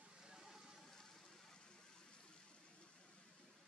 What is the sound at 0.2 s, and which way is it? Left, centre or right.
Vehicle, centre.